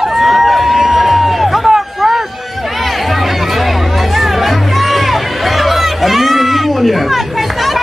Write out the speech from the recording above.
Come on, Chris! Have you even eaten one yet?